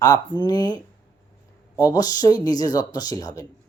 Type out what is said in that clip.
আপনি অবশ্যই নিজে যত্নশীল হবেন।